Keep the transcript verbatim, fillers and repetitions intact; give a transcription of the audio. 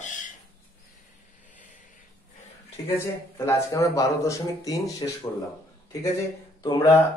ঠিক আছে, তাহলে আজকে আমরা বারো দশমিক তিন শেষ করলাম। ঠিক আছে, তোমরা।